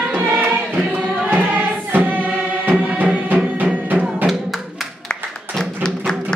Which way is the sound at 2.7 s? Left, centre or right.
Right.